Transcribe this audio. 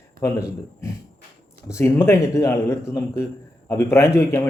വന്നിട്ടുണ്ട്. അപ്പോൾ സിനിമ കഴിഞ്ഞിട്ട് ആളുകളുടെ അടുത്ത് നമുക്ക് അഭിപ്രായം ചോദിക്കാൻ.